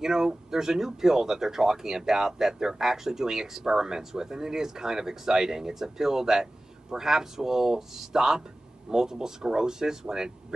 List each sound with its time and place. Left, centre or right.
0.0 s speech: centre